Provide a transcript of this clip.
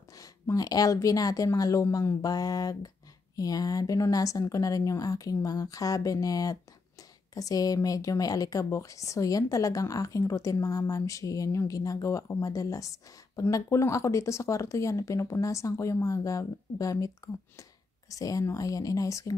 Mga LV natin, mga lumang bag. Ayan, pinunasan ko na rin yung aking mga cabinet. Kasi medyo may alikabok. So, yan talagang aking routine, mga mamshi. Yan yung ginagawa ko madalas. Pag nagkulong ako dito sa kwarto yan, pinupunasan ko yung mga gamit ko. Kasi ano, ayan, inayos ko yung